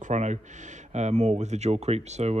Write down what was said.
Chrono more with the jaw creep. So